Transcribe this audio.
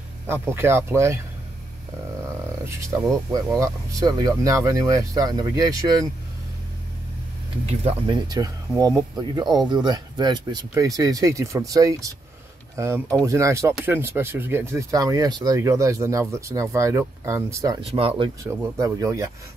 Apple CarPlay. Let's just have a look. Wait, well, that certainly got nav anyway, starting navigation. Can give that a minute to warm up, but you've got all the other various bits and pieces. Heated front seats, always a nice option, especially as we get into this time of year. So there you go, there's the nav that's now fired up and starting SmartLink. So well, there we go, yeah.